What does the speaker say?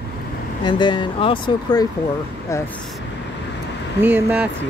And then also pray for us, me and Matthew.